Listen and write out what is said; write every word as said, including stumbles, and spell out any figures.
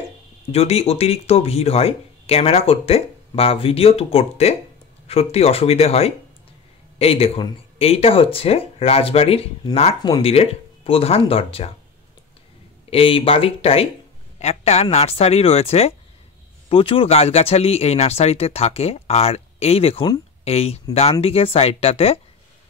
যদি অতিরিক্ত ভিড় হয় ক্যামেরা করতে বা ভিডিও করতে সত্যি অসুবিধে হয়। এই দেখুন, এইটা হচ্ছে রাজবাড়ির নাট মন্দিরের প্রধান দরজা। এই বাদিকটাই একটা নার্সারি রয়েছে, প্রচুর গাছগাছালি এই নার্সারিতে থাকে। আর এই দেখুন, এই ডান দিকের সাইডটাতে।